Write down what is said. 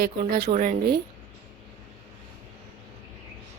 లేకుండా చూడండి.